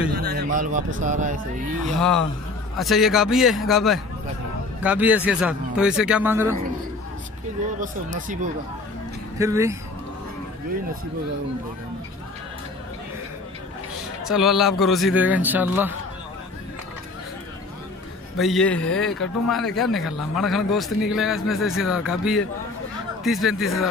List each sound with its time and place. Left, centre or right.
0.1 s a sound: right
0.9 s speech: right
2.0 s a man's voice: centre
7.8 s speech: right
9.4 s speech: centre
14.2 s a man's voice: centre
18.4 s a man's voice: centre